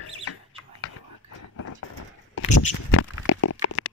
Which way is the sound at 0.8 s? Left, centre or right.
Left.